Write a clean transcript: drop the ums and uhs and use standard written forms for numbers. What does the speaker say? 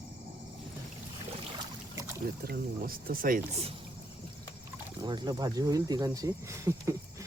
मित्रांनो, मस्त साईज. म्हटलं भाजी होईल तिघांची.